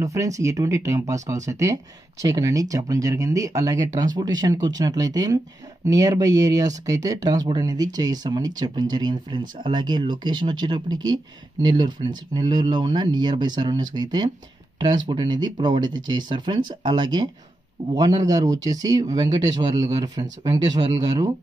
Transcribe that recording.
Friends, ఎటువంటి time pass calls అయితే చేయకండి చెప్పడం జరిగింది. అలాగే ట్రాన్స్పోర్టేషన్కి వచ్చినట్లయితే నియర్ బై ఏరియాస్కి అయితే ట్రాన్స్పోర్ట్ అనేది చేయిస్తామని చెప్పడం జరిగింది ఫ్రెండ్స్. అలాగే లొకేషన్ వచ్చేటప్పటికి నెల్లూరు ఫ్రెండ్స్. నెల్లూరులో ఉన్న నియర్ బై సరౌండింగ్స్కి అయితే ట్రాన్స్పోర్ట్ అనేది ప్రొవైడ్ అయితే చేయిస్తారు ఫ్రెండ్స్. అలాగే ఓనర్ గారు వచ్చేసి వెంకటేశ్వర్లు గారు ఫ్రెండ్స్. వెంకటేశ్వర్లు గారు.